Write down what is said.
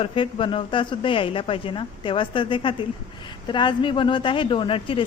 Perfect बनवतासुद्धा यायला पाहिजे ना, तेव्हाच तर ते खातील. तर आज मी बनवत आहे डोनटची.